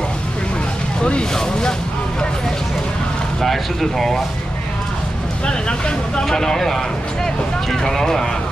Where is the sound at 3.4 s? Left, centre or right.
Centre.